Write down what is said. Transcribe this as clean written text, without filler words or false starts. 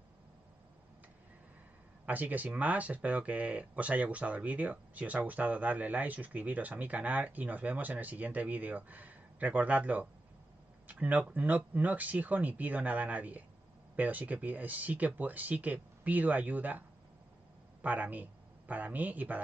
Así que sin más, espero que os haya gustado el vídeo. Si os ha gustado, darle like, suscribiros a mi canal y nos vemos en el siguiente vídeo. Recordadlo, no exijo ni pido nada a nadie, pero sí que pido ayuda para mí y para